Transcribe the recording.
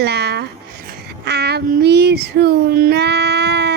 আমি সোনা।